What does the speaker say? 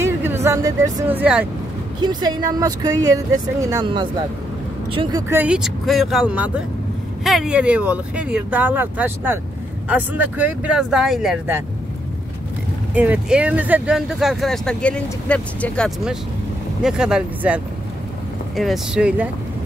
Şehir gibi zannedersiniz ya. Kimse inanmaz, köy yeri desen inanmazlar. Çünkü köy hiç köy kalmadı. Her yer ev olur. Her yer dağlar, taşlar. Aslında köy biraz daha ileride. Evet, evimize döndük arkadaşlar. Gelincikler çiçek açmış. Ne kadar güzel. Evet şöyle.